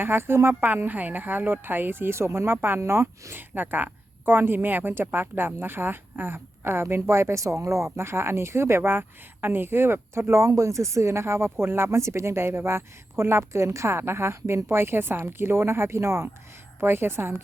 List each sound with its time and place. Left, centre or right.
0.0 s speech: right
0.7 s a woman's voice: right